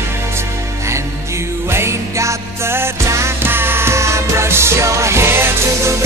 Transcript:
And you ain't got the time. Brush your hair to the